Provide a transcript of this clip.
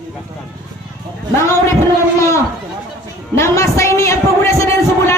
Manga oripn o Allah, na masa ini a pagodasan dn so bolan